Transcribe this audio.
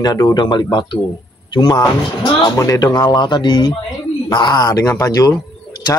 Ado udang balik batu. Cuman amun edo ngalah tadi, nah, dengan Panjul.